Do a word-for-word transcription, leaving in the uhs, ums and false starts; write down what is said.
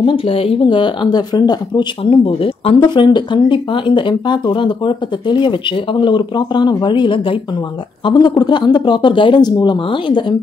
மொமெண்ட்ல இவங்க அந்த ஃப்ரெண்டை அப்ரோச் பண்ணும்போது அந்த ஃப்ரெண்டு கண்டிப்பா இந்த எம்பேத்தோட அந்த குழப்பத்தை தெளிய வச்சு அவங்கள ஒரு ப்ராப்பரான வழியில கைட் பண்ணுவாங்க. அவங்க கொடுக்குற அந்த ப்ராப்பர் கைடன்ஸ் மூலமா இந்த.